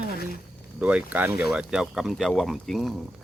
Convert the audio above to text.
โดยการแกว่าเจ้ากรรมเจ้าวำจริง